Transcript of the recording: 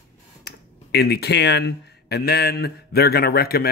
in the can, and then they're going to recommend.